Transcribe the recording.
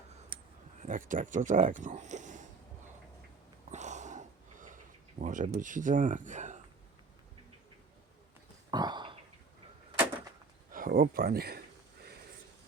Jak tak, to tak, no. Może być i tak. O panie.